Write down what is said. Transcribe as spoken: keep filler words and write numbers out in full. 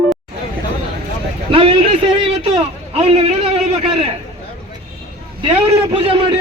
ನಾವೆಲ್ಲರೂ ಸೇರಿ ಇವತ್ತು ಅವನ ವಿರೋಧ ಹೇಳ್ಬೇಕಾದ್ರೆ ದೇವ್ರನ್ನ ಪೂಜೆ ಮಾಡಿ.